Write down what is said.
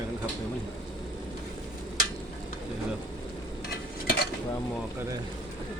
กันครับเดี๋ยวมัน เดี๋ยว ว่าหมอก็ได้